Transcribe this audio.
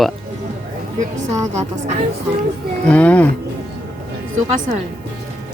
Sa gatas ka, sir. Ah. Suka, sir.